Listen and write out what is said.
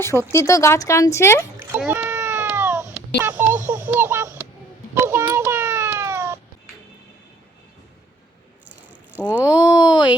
সত্যি তো গাছ কাঁদছে। ও।